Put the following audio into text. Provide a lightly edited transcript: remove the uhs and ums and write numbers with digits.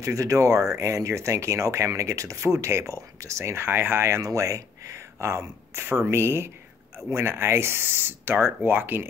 Through the door and you're thinking, okay, I'm going to get to the food table. Just saying hi, hi on the way. For me, when I start walking